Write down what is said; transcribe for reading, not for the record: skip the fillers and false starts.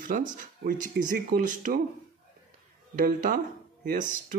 Difference, which is equals to delta S2.